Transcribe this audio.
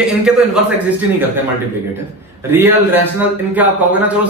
इनके तो inverse exist ही नहीं करते multiplicative. Real, rational, इनके आप कहोगे ना चलो।